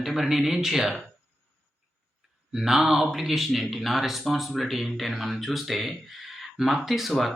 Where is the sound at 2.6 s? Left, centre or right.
Centre.